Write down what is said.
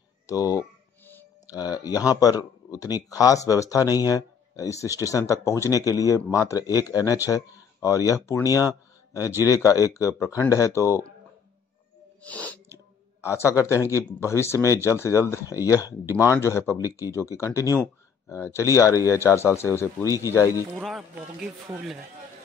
तो यहाँ पर उतनी खास व्यवस्था नहीं है। इस स्टेशन तक पहुँचने के लिए मात्र एक NH है और यह पूर्णिया ज़िले का एक प्रखंड है। तो आशा करते हैं कि भविष्य में जल्द से जल्द यह डिमांड जो है पब्लिक की, जो कि कंटिन्यू चली आ रही है 4 साल से, उसे पूरी की जाएगी। पूरा बोगी फुल है।